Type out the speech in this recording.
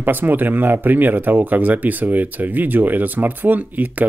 Посмотрим на примеры того, как записывается видео этот смартфон и как